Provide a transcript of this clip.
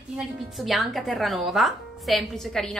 Di pizzo bianca Terranova, semplice, carina,